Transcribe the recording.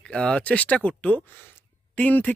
চেষ্টা করতো 3 থেকে।